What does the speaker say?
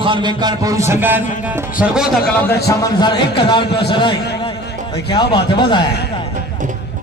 खान वेंकट पूरी संगत सरगोधा क्लब का अच्छा मंजर 1000 रुपया सराय। भाई क्या बात है, मजा आया।